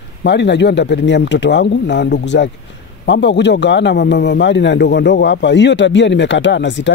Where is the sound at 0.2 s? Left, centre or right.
Left.